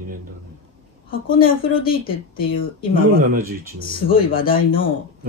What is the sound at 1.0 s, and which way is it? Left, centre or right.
A woman's voice, left.